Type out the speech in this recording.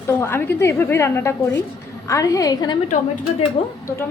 তো আমি কিন্তু এভাবেই রান্নাটা করি। আর হ্যাঁ, এখানে আমি টমেটোটা দেবো। তো।